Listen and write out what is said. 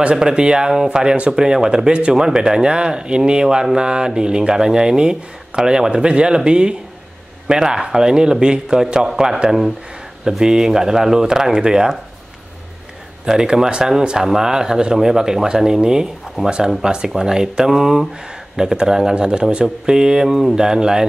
Seperti yang varian Supreme yang water base, cuman bedanya ini warna di lingkarannya ini, kalau yang water base dia lebih merah, kalau ini lebih ke coklat dan lebih nggak terlalu terang gitu ya. Dari kemasan sama, Santos Romeo pakai kemasan ini, kemasan plastik warna hitam, ada keterangan Santos Romeo Supreme dan lain.